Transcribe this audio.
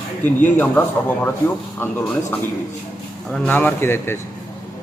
নিয়েই আমরা সর্বভারতীয় আন্দোলনে সামিল হয়েছি। আপনার নাম আর কি দায়িত্বে আছে?